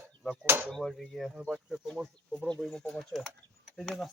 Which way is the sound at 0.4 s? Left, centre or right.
Right.